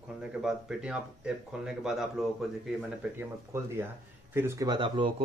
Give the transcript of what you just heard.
खोलने के बाद पेटीएम ऐप खोलने के बाद आप लोगों को देखिए मैंने पेटीएम ऐप खोल दिया है। फिर उसके बाद आप लोगों को।